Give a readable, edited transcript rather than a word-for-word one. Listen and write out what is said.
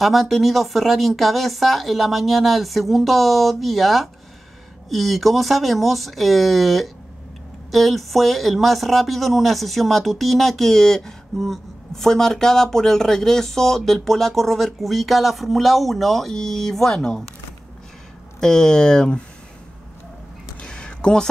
Ha mantenido Ferrari en cabeza en la mañana del segundo día y, como sabemos, él fue el más rápido en una sesión matutina que fue marcada por el regreso del polaco Robert Kubica a la Fórmula 1. Y bueno, como